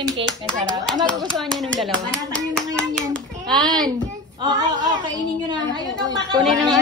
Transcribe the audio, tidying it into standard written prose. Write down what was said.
Cake, masarap. Ang magugustuhan niya ng dalawa. Banatan nyo na ngayon yan. An! Oo, kainin nyo na. Ayun ang Kunin ang